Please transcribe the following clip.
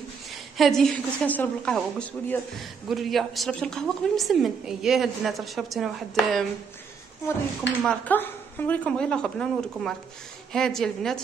هادي كنت كنشرب القهوة، قلت لي قولوا لي شربت القهوة قبل المسمن. اييه البنات راه شربت أنا واحد، نوريكم الماركة، نوريكم غير الآخر بلا نوريكم ماركة. هادي البنات.